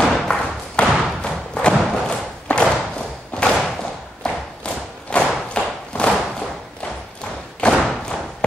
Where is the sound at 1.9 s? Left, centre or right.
Centre.